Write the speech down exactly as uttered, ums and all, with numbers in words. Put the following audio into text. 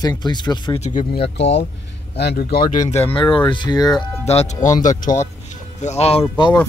Please feel free to give me a call. And regarding the mirrors here that on the truck, they are power.